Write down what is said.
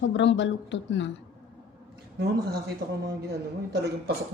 Sobrang baluktot na. No, nakakakita ko mga ginano mo, yung talagang pasok.